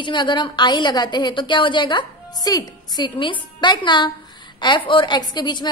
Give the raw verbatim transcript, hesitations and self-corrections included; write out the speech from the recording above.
में अगर हम आई लगाते हैं तो क्या हो जाएगा? Seat. Seat means बैठना। एफ और एक्स के बीच में।